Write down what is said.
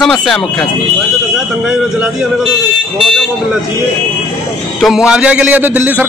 समस्या है मुख्य? दंगाई में जला दी, हमें तो मुआवजा मिलना चाहिए। तो मुआवजा के लिए तो दिल्ली सरकार।